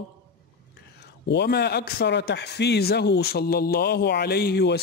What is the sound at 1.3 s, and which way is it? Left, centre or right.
A man's voice, left.